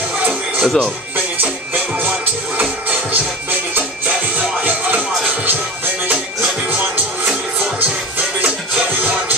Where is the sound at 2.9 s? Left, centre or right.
Right.